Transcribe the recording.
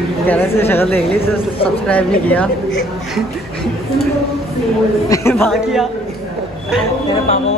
कह रहा है शक्ल देख ली, सब्सक्राइब नहीं किया। बाकी तेरे पापा।